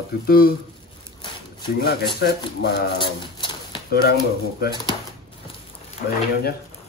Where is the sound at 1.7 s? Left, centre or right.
Left.